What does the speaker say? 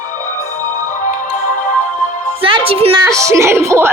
Za dziwnaśne.